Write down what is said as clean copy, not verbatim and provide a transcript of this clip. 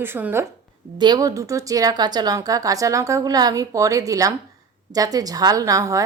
সুন্দর। দেব দুটো চেরা কাঁচা লঙ্কা। কাঁচা লঙ্কাগুলো আমি পরে দিলাম যাতে ঝাল না হয়।